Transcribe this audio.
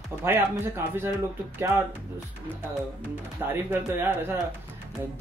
और भाई आप में से काफ़ी सारे लोग तो क्या तारीफ करते हो यार, ऐसा।